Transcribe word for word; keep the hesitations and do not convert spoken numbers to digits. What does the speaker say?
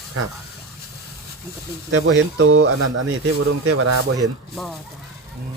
ครับ มันก็เป็น แต่บ่เห็นตัวอันนั้นอันนี้เทวดงเทวดาบ่เห็น บ่จ้ะ อื